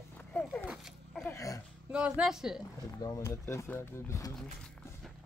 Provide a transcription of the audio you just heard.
گاز نشه. دامنه تسیت بسوزی.